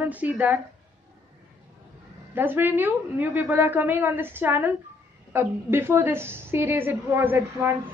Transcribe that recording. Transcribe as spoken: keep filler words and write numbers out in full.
See that. That's very new. New people are coming on this channel. Uh, before this series, it was at one.